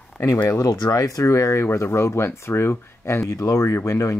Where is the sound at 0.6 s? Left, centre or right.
Left.